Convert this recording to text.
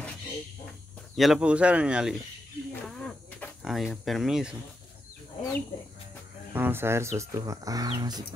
¿Ya la puedo usar, doña Liv? Ya. Ah, ya, permiso. Entre. Vamos a ver su estufa. Ah, sí.